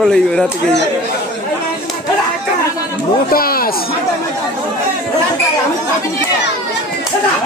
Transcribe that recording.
মোটাস।